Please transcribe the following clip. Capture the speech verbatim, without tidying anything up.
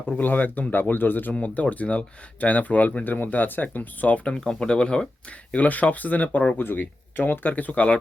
কাপড়গুলো হবে একদম ডাবল জর্জেটের মধ্যে, original China floral প্রিন্টের মধ্যে আছে, একদম soft and comfortable হবে। এগুলো সব সিজনে পরার উপযোগী। চমৎকার কিছু কালার।